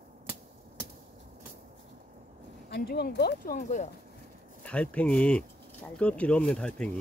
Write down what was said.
안 좋은 거? 좋은 거요? 달팽이, 껍질 없는 달팽이.